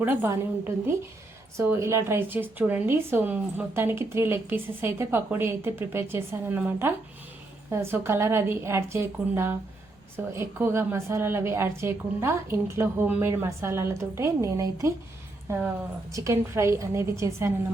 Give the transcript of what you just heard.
కూడా బాగానే ఉంటుంది. సో ఇలా ట్రై చేసి చూడండి. సో మొత్తానికి 3 లెగ్ పీసెస్ అయితే పకోడీ అయితే ప్రిపేర్ చేశాను అన్నమాట. సో కలర్ అది యాడ్ చేయకుండా, సో ఎక్కువగా మసాలాలు అవి యాడ్ చేయకుండా ఇంట్లో హోమ్ మేడ్ మసాలాలతోటే నేనైతే చికెన్ ఫ్రై అనేది చేశాను.